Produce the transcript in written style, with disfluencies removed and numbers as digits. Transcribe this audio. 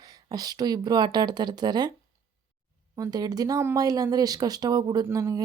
ಅಷ್ಟು ಇಬ್ಬರು ಆಟ ಆಡ್ತಾ ಇರ್ತಾರೆ. ಒಂದೆರಡು ದಿನ ಅಮ್ಮ ಇಲ್ಲಾಂದರೆ ಎಷ್ಟು ಕಷ್ಟವಾಗ್ಬಿಡುತ್ತೆ ನನಗೆ.